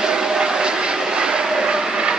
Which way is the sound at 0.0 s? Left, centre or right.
Right.